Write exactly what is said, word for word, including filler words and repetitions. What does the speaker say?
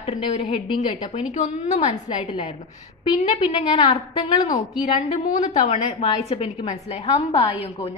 ചാപ്റ്ററിന്റെ ഒരു ഹെഡിങ് കേട്ടപ്പോൾ എനിക്കൊന്നും മനസ്സിലായിട്ടില്ലായിരുന്നു. പിന്നെ പിന്നെ ഞാൻ അർത്ഥങ്ങൾ നോക്കി രണ്ട് മൂന്ന് തവണ വായിച്ചപ്പോൾ എനിക്ക് മനസ്സിലായി. ഹം ഭായിയോ കോ.